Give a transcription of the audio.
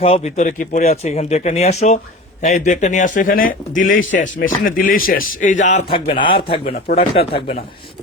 ভিতরে কি পড়ে আছে, এখান দু একটা নিয়ে আসো। হ্যাঁ, এই দু একটা নিয়ে আসো, এখানে দিলেই শেষ, মেশিনে দিলেই শেষ। এই যে আর থাকবে না, আর থাকবে না, প্রোডাক্ট আর থাকবে না।